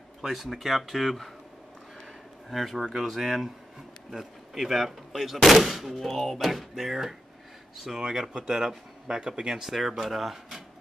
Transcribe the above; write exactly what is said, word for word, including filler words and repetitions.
Placing the cap tube. There's where it goes in. That E V A P lays up against the wall back there. So I got to put that up back up against there, but uh,